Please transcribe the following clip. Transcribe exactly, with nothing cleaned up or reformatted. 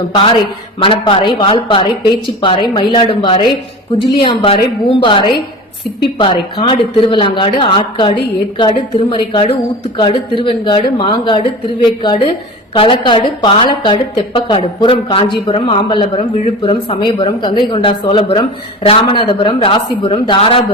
பாறை மணப்பாறை, வால்பாறை, பேச்சிப்பாறை, மயிலாடும்பாறை, குஜிலியாம்பாறை, பூம்பாறை, சிப்பிப்பாறை. காடு திருவலாங்காடு, ஆற்காடு, ஏற்காடு, திருமறைக்காடு, ஊத்துக்காடு, திருவெண்காடு, மாங்காடு, திருவேற்காடு, களக்காடு, பாலக்காடு, தெப்பக்காடு. புறம் காஞ்சிபுரம், மாமல்லபுரம், விழுப்புரம், சமயபுரம், கங்கை கொண்டா சோழபுரம், ராமநாதபுரம், ராசிபுரம், தாராபுரம்.